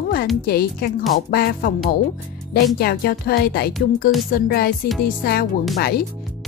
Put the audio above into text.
Và anh chị, căn hộ 3 phòng ngủ đang chào cho thuê tại chung cư Sunrise City South, quận 7.